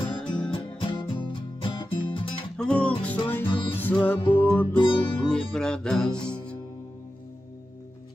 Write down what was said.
Волк свою свободу не продаст.